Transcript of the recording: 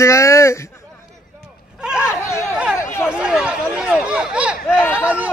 Llega.